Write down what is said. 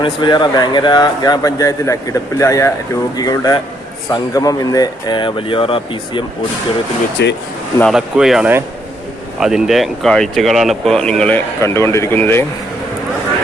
വലിയറ വേങ്ങര ഗ്രാമപഞ്ചായത്തിലെ കിടപ്പിലായ രോഗികളുടെ സംഗമം ഇന്ന് വലിയറ PCM ഓഡിറ്റോറിയത്തിൽ വെച്ച് നടക്കുകയാണ്. അതിന്റെ കാഴ്ചകളാണ് ഇപ്പോൾ നിങ്ങൾ കണ്ടുകൊണ്ടിരിക്കുന്നത്.